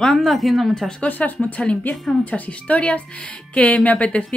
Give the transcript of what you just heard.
Haciendo muchas cosas, mucha limpieza, muchas historias, que me apetecía.